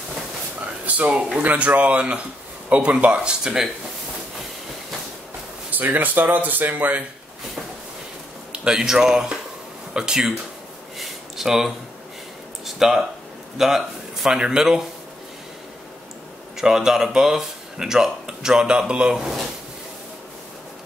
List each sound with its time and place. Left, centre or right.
0.8 s a sound: right
1.6 s speech: right
5.7 s speech: right
8.5 s a man's voice: centre
11.0 s a sound: centre
12.6 s speech: centre
16.5 s speech: centre